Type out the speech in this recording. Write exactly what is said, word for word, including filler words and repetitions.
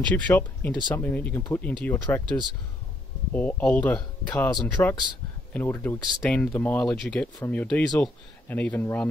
Chip shop into something that you can put into your tractors or older cars and trucks in order to extend the mileage you get from your diesel and even run.